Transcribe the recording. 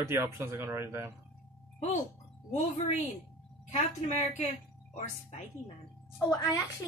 The options, I'm gonna write it down. Hulk, Wolverine, Captain America, or Spidey-Man? Oh, I actually.